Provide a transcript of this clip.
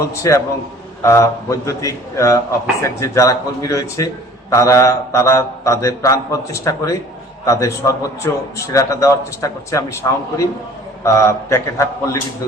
চলছে এবং বৈদ্যুতিক অফিসের যে যারা কর্মী রয়েছে তারা তারা তাদের প্রাণপণ চেষ্টা করে তাদের সর্বোচ্চ সেরাটা দেওয়ার চেষ্টা করছে। আমি শাওন করিম, টেকেরহাট পল্লী বিদ্যুৎ।